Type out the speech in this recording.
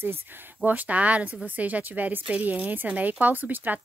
Vocês gostaram, se vocês já tiveram experiência, né? E qual substrato.